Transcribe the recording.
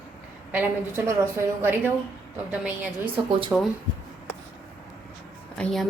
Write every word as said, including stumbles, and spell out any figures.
પહેલાં મેં કીધું ચલો રસોઈનું કરી દઉં. તો તમે અહીંયા જોઈ શકો છો, અહીંયા.